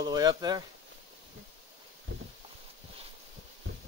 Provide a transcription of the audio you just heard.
All the way up there.